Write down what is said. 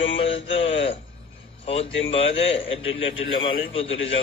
Mazé to hoddin baade ek dhoilla ek dhoilla manúic bodoli zagói.